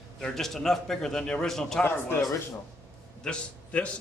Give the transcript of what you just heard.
They're just enough bigger than the original tire was. That's the original. This